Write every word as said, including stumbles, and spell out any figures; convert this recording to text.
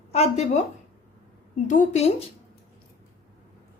আর দেব দু পিঞ্চ।